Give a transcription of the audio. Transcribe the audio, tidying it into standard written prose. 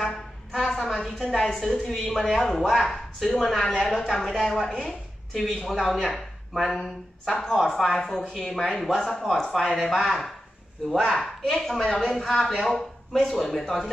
ถ้าสมาชิกท่านใดซื้อทีวีมาแล้วหรือว่าซื้อมานานแล้วแล้วจำไม่ได้ว่าเอ๊ะทีวีของเราเนี่ยมัน support ไฟล์ 4K ไหมหรือว่า support ไฟล์อะไรบ้าง หรือว่าเอ๊ะทำไมเราเล่นภาพแล้วไม่สวยเหมือนตอนที่